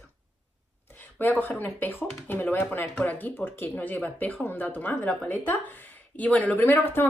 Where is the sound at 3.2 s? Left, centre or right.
Left.